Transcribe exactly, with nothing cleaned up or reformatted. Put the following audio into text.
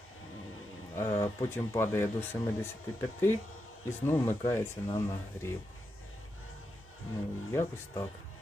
Е, Потім падає до сімдесяти п'яти і знову вмикається на нагрів. Ну, якось так.